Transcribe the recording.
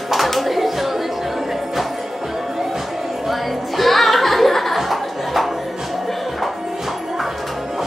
Shoulder, shoulder, shoulder, shoulder. 1, 2.